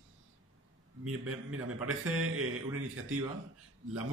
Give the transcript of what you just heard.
Mira, me parece una iniciativa, la